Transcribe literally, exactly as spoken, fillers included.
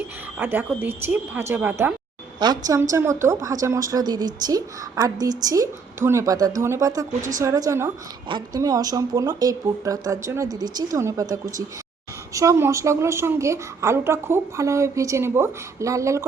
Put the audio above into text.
আর দেখো দিচ্ছি ভাজা বাদাম, এক চামচা মতো ভাজা মশলা দিয়ে দিচ্ছি। আর দিচ্ছি ধনে পাতা। ধনে পাতা কুচি ছাড়া যেন একদমই অসম্পূর্ণ এই পুরটা, তার জন্য দিয়ে দিচ্ছি ধনে পাতা কুচি। সব মশলাগুলোর সঙ্গে আলুটা খুব ভালোভাবে ভেজে নেব লাল লাল।